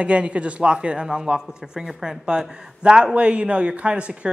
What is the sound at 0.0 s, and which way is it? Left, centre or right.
Speech, right.